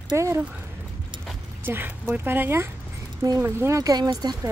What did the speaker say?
Pero ya voy para allá. Me imagino que ahí me está esperando.